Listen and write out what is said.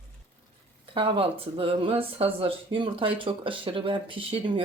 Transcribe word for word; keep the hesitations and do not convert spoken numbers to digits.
Kahvaltılığımız hazır. Yumurtayı çok aşırı ben pişirmiyorum.